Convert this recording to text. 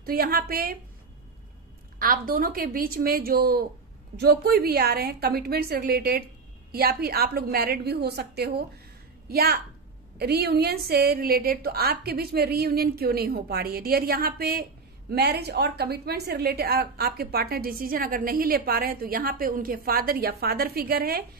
तो यहाँ पे आप दोनों के बीच में जो कोई भी आ रहे हैं कमिटमेंट से रिलेटेड, या फिर आप लोग मैरिड भी हो सकते हो, या रीयूनियन से रिलेटेड, तो आपके बीच में रीयूनियन क्यों नहीं हो पा रही है डियर? यहाँ पे मैरिज और कमिटमेंट से रिलेटेड आपके पार्टनर डिसीजन अगर नहीं ले पा रहे हैं तो यहाँ पे उनके फादर या फादर फिगर है।